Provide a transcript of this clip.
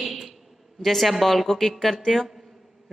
जैसे आप बॉल को किक करते हो।